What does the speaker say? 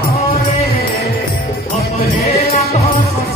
ହତ ହେଲା।